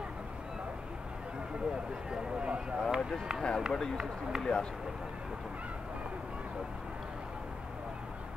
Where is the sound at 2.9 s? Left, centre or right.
Centre.